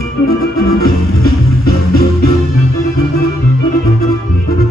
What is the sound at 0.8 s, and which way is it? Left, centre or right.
Music, left.